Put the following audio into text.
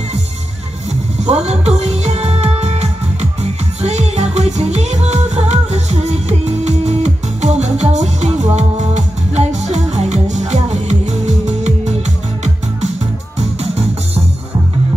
我们不一样，虽然会经历不同的事情，我们都希望来生还能相遇。